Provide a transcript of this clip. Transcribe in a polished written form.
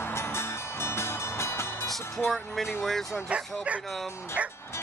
Support in many ways on just helping.